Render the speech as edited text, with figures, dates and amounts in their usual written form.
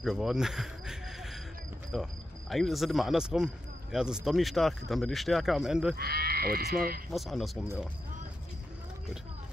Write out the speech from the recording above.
Geworden. Ja, eigentlich ist es immer andersrum. Erst ist Domi stark, dann bin ich stärker am Ende. Aber diesmal war es andersrum, ja. Gut.